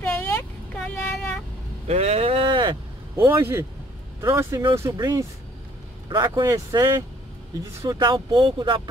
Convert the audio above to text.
É, hoje trouxe meus sobrinhos para conhecer e desfrutar um pouco da